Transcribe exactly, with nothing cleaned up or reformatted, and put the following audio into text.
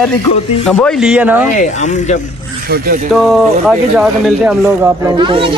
हाँ, वही ली है ना। हम जब छोटे होते तो आगे जाकर मिलते हैं हम लोग आप लोगों को।